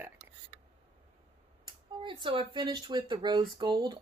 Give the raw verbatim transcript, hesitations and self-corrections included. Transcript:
All right, so I finished with the rose gold.